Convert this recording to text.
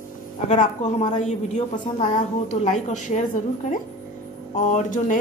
अगर आपको हमारा ये वीडियो पसंद आया हो तो लाइक और शेयर ज़रूर करें, और जो नए